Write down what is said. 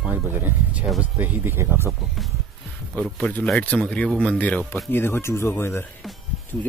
5 बज रहे हैं, 6 बजते ही दिखेगा आप सबको। और ऊपर जो लाइट चमक रही है वो मंदिर है ऊपर। ये देखो चूजों को इधर, चूजे।